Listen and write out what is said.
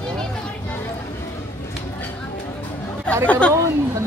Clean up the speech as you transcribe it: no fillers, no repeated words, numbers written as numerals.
Ari karon.